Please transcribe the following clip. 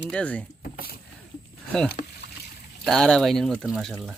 ঠিক আছে, তারা বাইনের মতন মাশাল্লাহ।